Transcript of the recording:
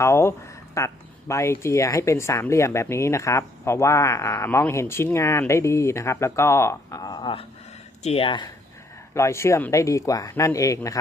เขาตัดใบเจียให้เป็นสามเหลี่ยมแบบนี้นะครับ เพราะว่ามองเห็นชิ้นงานได้ดีนะครับ แล้วก็ เจีย รอยเชื่อมได้ดีกว่านั่นเองนะครับ